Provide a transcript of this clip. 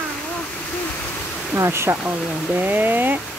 Masya Allah, Dek.